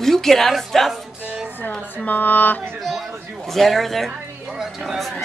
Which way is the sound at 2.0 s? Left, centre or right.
Left.